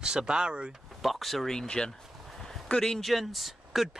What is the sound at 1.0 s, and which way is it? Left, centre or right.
Speech, centre.